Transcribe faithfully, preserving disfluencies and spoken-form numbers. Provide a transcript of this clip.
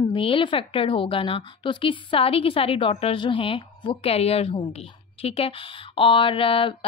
Mail affected होगा ना, तो उसकी सारी की सारी डॉटर्स जो हैं वो कैरियर होंगी, ठीक है। और।